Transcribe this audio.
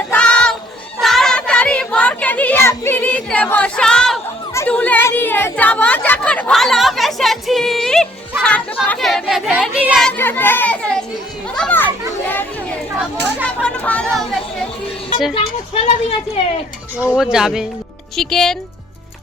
দাও তাড়াতাড়ি বরকে নিয়ে পিড়িতে বসাও, তুলে নিয়ে যাবো যখন ভালোবেসেছি, সাত পাকে বেঁধে নিয়ে যেতে এসেছি, তোমায় তুলে নিয়ে যাবো যখন ভালোবেসেছি। ও যাবে। চিকেন।